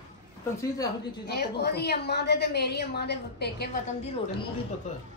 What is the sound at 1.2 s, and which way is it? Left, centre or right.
A woman's voice, left.